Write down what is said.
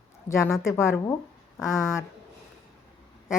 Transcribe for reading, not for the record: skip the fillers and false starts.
জানাতে পারবো। আর।